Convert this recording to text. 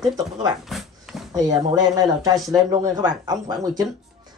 Tiếp tục các bạn. Thì màu đen đây là trai slim luôn nha các bạn, ống khoảng 19.